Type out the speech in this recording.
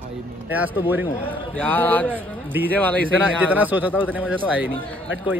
आज तो बोरिंग हो गया यार, आज डीजे वाला ही जितना सोचा था उतने मजे तो आए नहीं, बट कोई।